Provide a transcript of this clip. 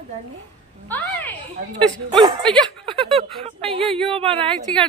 అయ్యో అయ్యో మా రాక్షి.